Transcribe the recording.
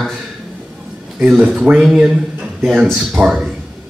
A Lithuanian dance party.